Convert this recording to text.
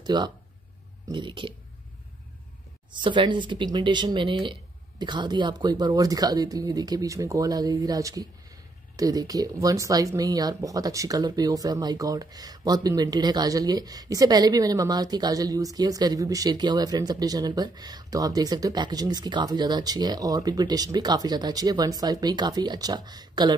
सकते हो आप, ये देखिए। सो फ्रेंड्स, इसकी पिगमेंटेशन मैंने दिखा दी आपको, एक बार और दिखा देती हूँ। ये देखिए, बीच में कॉल आ गई थी राज की। तो ये देखिए, वन स्वाइप में ही यार बहुत अच्छी colour pay off है। My God, बहुत पिगमेंटेड है काजल ये। इससे पहले भी मैंने ममाअर्थ की काजल यूज़ की है, उसका रिव्यू भी शेयर किया हुआ है फ्रेंड्स अपने चैनल पर, तो आप देख सकते हो। पैकेजिंग इसकी काफ़ी ज़्यादा अच्छी है और पिगमेंटेशन भी काफ़ी ज़्यादा अच्छी है। वन स्वाइप में ही काफ़ी अच्छा कलर।